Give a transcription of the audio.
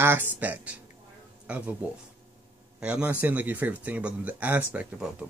Aspect of a wolf. Like, I'm not saying like your favorite thing about them, the aspect about them.